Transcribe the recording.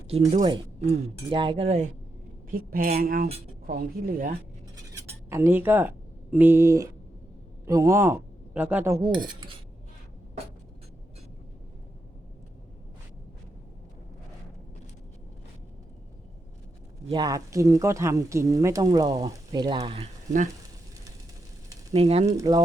กินด้วย ยายก็เลย พลิกแพงเอาของที่เหลือ อันนี้ก็มี ถั่วงอกแล้วก็เต้าหู้ อยากกินก็ทำกินไม่ต้องรอเวลานะ ไม่งั้นรอ